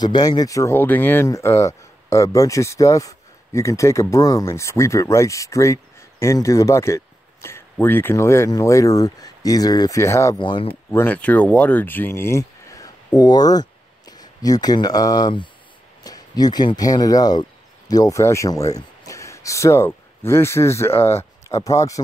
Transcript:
The magnets are holding in a bunch of stuff. You can take a broom and sweep it right straight into the bucket, where you can later, either if you have one, run it through a WaterGenie, or you can pan it out the old-fashioned way. So this is approximately.